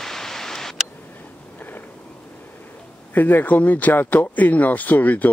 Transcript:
Ed è cominciato il nostro ritorno.